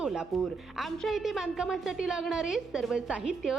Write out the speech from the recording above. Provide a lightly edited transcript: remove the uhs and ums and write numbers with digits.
सोलापूर. आमच्या इथे बांधकामासाठी लागणारे सर्व साहित्य.